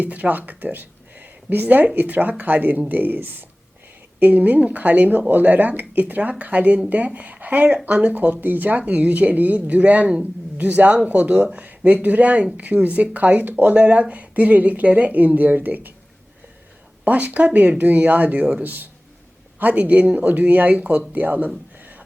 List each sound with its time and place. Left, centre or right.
0.0 s speech: right
17.0 s speech: right